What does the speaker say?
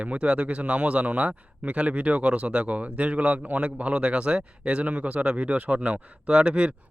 মুই তো এত কিছু নামও জানো না, মুই খালি ভিডিও করছো। দেখো জিনিসগুলো অনেক ভালো দেখাছে, এই জন্য আমি কছো একটা ভিডিও শর্ট নাও। তো এটা ফির।